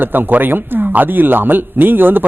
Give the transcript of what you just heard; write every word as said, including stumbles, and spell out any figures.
அழுத்தம் குறையும். அது இல்லாமல் நீங்க வந்து.